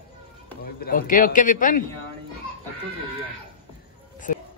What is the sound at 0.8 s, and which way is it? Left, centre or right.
A man's voice, left.